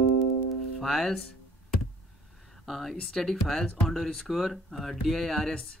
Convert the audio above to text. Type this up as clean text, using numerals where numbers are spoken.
Files static files underscore DIRS।